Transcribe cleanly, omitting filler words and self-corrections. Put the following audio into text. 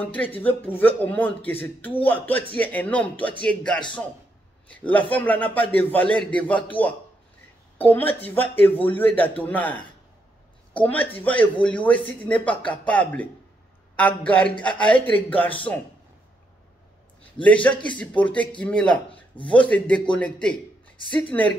Tu veux prouver au monde que c'est toi, toi tu es un homme, toi tu es garçon. La femme là n'a pas de valeur devant toi. Comment tu vas évoluer dans ton art? Comment tu vas évoluer si tu n'es pas capable à être garçon? Les gens qui supportaient Kimi là vont se déconnecter. Si tu ne